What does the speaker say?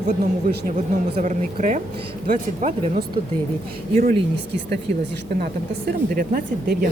В одному вишня, в одному заварний крем 22,99. І роліні з тіста філа зі шпинатом та сиром 19,90.